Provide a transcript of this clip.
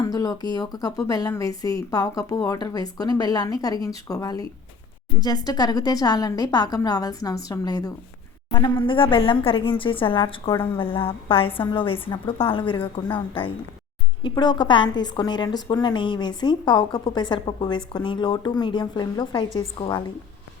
అందులోకి ఒక కప్పు బెల్లం వేసి పావు కప్పు వాటర్ వేసుకొని బెల్లాన్ని కరిగించుకోవాలి. జస్ట్ కరిగితే చాలండి, పాకం రావాల్సిన అవసరం లేదు. మనం ముందుగా బెల్లం కరిగించి చల్లార్చుకోవడం వల్ల పాయసంలో వేసినప్పుడు పాలు విరగకుండా ఉంటాయి. ఇప్పుడు ఒక ప్యాన్ తీసుకొని 2 స్పూన్ల నెయ్యి వేసి పావు కప్పు పెసరపప్పు వేసుకొని లో టు మీడియం ఫ్లేమ్లో ఫ్రై చేసుకోవాలి.